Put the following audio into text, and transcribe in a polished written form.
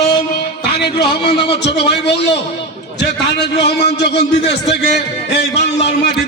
তারেক রহমান, আমার ছোট ভাই বলল যে তারেক রহমান যখন বিদেশ থেকে এই বাংলার মাটি।